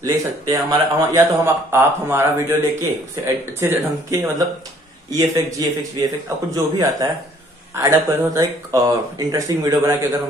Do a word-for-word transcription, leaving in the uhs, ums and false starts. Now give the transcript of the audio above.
ले सकते हैं। हमारा हम, या तो हम आप हमारा वीडियो लेके उसे अच्छे से ढंग के मतलब E F X, G F X, V F X आपको जो भी आता है एड अप करना होता है, एक इंटरेस्टिंग वीडियो बना के अगर हम।